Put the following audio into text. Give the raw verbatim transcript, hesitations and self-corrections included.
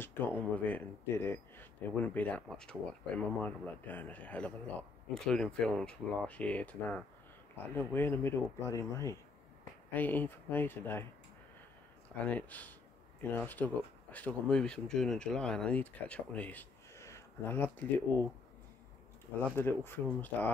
Got on with it and did it, there wouldn't be that much to watch. But in my mind, I'm like, damn, there's a hell of a lot, including films from last year to now. Like, look, we're in the middle of bloody May, eighteenth of May today, and it's, you know, I've still got, I've still got movies from June and July, and I need to catch up with these. And I love the little, I love the little films that I.